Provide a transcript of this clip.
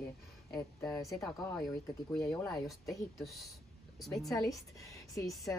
Et seda ka ju ikkagi, kui ei ole just ehitusspetsialist, siis.